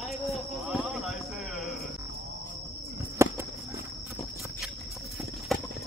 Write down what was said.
아이고, 아, 나이스.